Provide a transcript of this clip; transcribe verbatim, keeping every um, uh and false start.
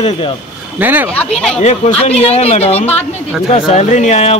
देते आप? नहीं नहीं, अभी नहीं। ये क्वेश्चन ये है मैडम, उनका सैलरी नहीं आया।